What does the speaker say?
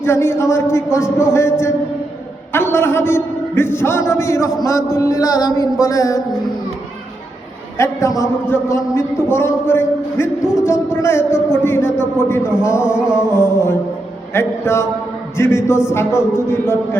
জানি আমার কি কষ্ট হয়েছে। আল্লাহর হাবিব বিশ্বনবী রহমাতুল্লিল আলামিন বলেন, একটা মানুষ যখন মৃত্যুবরণ করে, মৃত্যুর যন্ত্রণা এত কঠিন, এত কঠিন হয়, একটা জীবিত ছাগল যদি লটকায়।